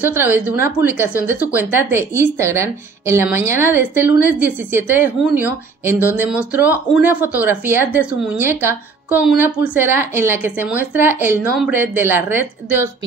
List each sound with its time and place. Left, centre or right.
0.0 s a woman's voice: centre